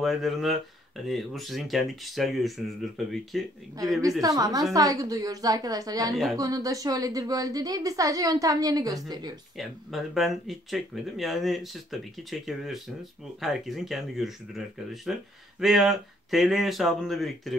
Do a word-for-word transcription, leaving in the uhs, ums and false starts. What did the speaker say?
Olaylarına hani bu sizin kendi kişisel görüşünüzdür tabii ki. Evet, biz Girebilirsiniz. Hani tamamen saygı duyuyoruz arkadaşlar. Yani, Yani- bu konuda şöyledir böyledir değil. Biz sadece yöntemlerini gösteriyoruz. Yani ben, ben hiç çekmedim. Yani siz tabii ki çekebilirsiniz. Bu herkesin kendi görüşüdür arkadaşlar. Veya T L hesabında biriktirebilirsiniz.